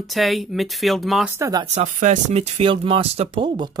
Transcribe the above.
Midfield Master. That's our first midfield master pull. We'll put